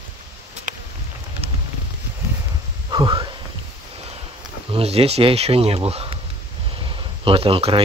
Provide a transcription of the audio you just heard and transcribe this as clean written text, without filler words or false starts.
Фух. Ну, здесь я еще не был. В этом краю.